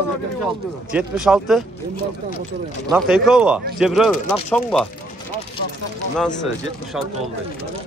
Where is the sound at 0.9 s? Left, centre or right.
Centre.